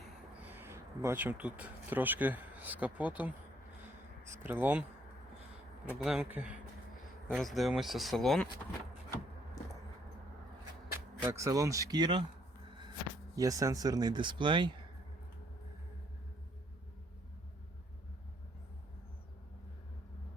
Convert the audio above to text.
Бачимо, тут трошки з капотом, з крилом проблемки. Зараз дивимося салон. Так, салон шкіра. Є сенсорний дисплей.